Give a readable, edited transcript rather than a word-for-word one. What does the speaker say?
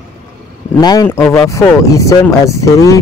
9 over 4 is same as 3.